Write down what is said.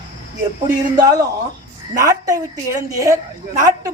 எப்படி இருந்தாலும் நாட்டை விட்டு இழந்தேன். நாட்டு.